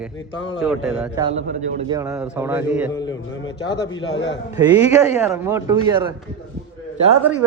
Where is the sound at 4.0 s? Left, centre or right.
Left.